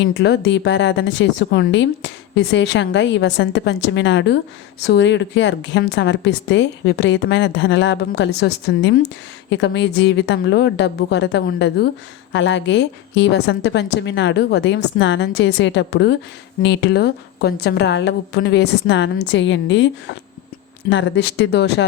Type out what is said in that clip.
ఇంట్లో దీపారాధన చేసుకోండి. విశేషంగా ఈ వసంత పంచమి నాడు సూర్యుడికి అర్ఘ్యం సమర్పిస్తే విపరీతమైన ధనలాభం కలిసి వస్తుంది. ఇక మీ జీవితంలో డబ్బు కొరత ఉండదు. అలాగే ఈ వసంత పంచమి నాడు ఉదయం స్నానం చేసేటప్పుడు నీటిలో కొంచెం రాళ్ల ఉప్పును వేసి స్నానం చేయండి. నరదిష్టి దోషాలు.